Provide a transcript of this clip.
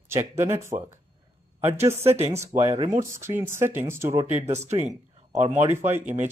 Check the network. Adjust settings via remote screen settings to rotate the screen or modify image.